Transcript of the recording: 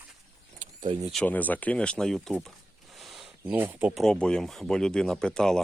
Та й нічого не закинеш на YouTube. Ну, попробуємо, бо людина питала.